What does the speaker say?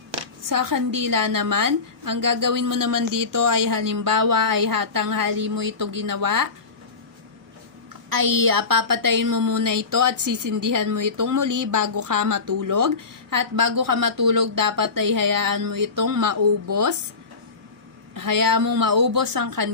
Sa kandila naman, ang gagawin mo naman dito ay halimbawa ay hatanghali mo ito ginawa, ay papatayin mo muna ito at sisindihan mo itong muli bago ka matulog. At bago ka matulog, dapat ay hayaan mo itong maubos. Hayaan mong maubos ang kandila.